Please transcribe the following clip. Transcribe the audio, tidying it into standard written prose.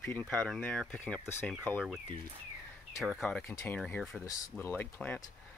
Repeating pattern there, picking up the same color with the terracotta container here for this little eggplant.